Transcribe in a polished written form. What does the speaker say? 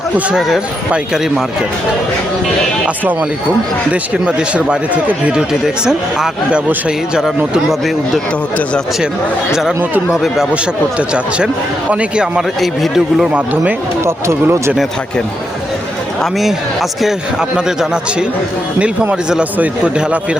কুশিয়ারের পাইকারি মার্কেট। আসসালামু আলাইকুম। দেশ কিংবা দেশের বাইরে থেকে ভিডিওটি দেখছেন আখ ব্যবসায়ী যারা নতুনভাবে উদ্যোক্তা হতে যাচ্ছেন, যারা নতুনভাবে ব্যবসা করতে চাচ্ছেন, অনেকে আমার এই ভিডিওগুলোর মাধ্যমে তথ্যগুলো জেনে থাকেন। আমি আজকে আপনাদের জানাচ্ছি নীলফামারী জেলা সৈয়দপুর ঢেলাপীর।